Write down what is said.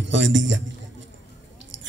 Lo bendiga.